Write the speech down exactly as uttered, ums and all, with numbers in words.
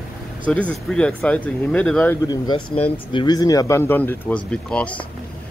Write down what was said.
So this is pretty exciting. He made a very good investment. The reason he abandoned it was because